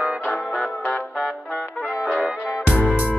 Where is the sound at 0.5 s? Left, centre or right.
Left.